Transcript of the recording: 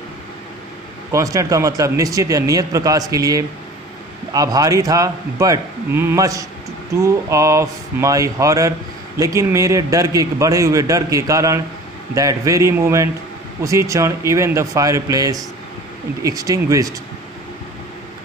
Constant का मतलब निश्चित या नियत प्रकाश के लिए आभारी था। But much to of my horror, लेकिन मेरे डर के, बढ़े हुए डर के कारण, that very moment, उसी क्षण, even the fire place extinguished.